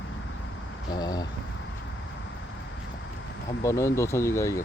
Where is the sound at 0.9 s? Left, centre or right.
Centre.